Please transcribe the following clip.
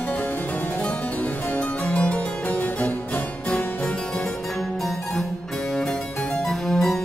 (no speech)